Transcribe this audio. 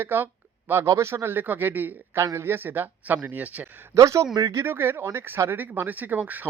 লেখক বা গবেষণার লেখক এডি কার্নেলিয়াস এটা সামনে নিয়ে এসছে। দর্শক, মৃগী রোগের অনেক শারীরিক, মানসিক এবং